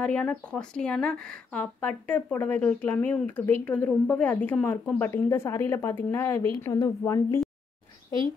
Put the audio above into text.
மாதிரியான காஸ்ட்லியான பட்டு புடவைகளுக்கெல்லாமே உங்களுக்கு வெயிட் வந்து ரொம்பவே அதிகமாக இருக்கும். பட் இந்த சாரியில் பார்த்தீங்கன்னா வெயிட் வந்து ஒன்லி 8.